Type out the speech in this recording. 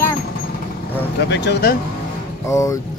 ٹریفک چه کده؟ او.